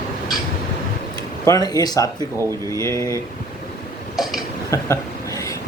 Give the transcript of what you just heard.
પણ એ સાત્વિક હોવું જોઈએ.